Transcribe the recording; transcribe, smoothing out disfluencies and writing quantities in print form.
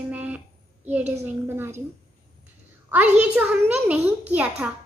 मैं ये डिज़ाइन बना रही हूँ और ये जो हमने नहीं किया था।